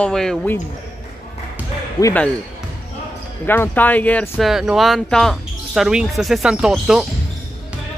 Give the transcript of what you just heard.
Wibel. Lugano Tigers 90, Star Wings 68.